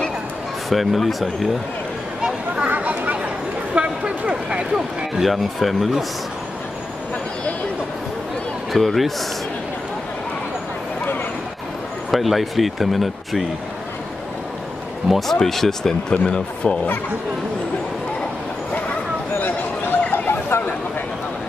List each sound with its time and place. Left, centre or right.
0.7 s speech: centre
2.2 s chatter: right
3.7 s a sound: centre
8.7 s speech: centre
12.1 s speech: centre
15.0 s speech: centre
19.3 s a sound: left